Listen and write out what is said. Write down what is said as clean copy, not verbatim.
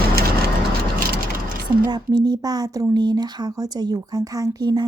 สำหรับมินิบาร์ตรงนี้นะคะ ก็จะอยู่ข้างๆที่นั่ง